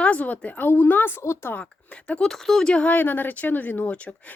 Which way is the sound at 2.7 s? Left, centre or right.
Left.